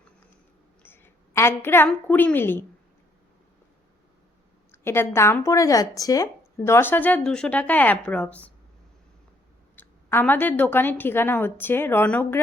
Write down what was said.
1 গ্রাম 20 মিলি। এটার দাম পড়ে যাচ্ছে 10,200 টাকা অ্যাপ্রক্স। আমাদের দোকানের ঠিকানা হচ্ছে রণগ্রাম।